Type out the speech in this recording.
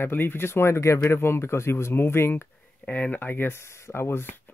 I believe he just wanted to get rid of him because he was moving, and I guess I was